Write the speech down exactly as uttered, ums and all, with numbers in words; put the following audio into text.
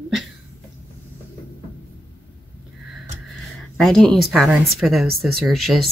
I didn't use patterns for those. Those are just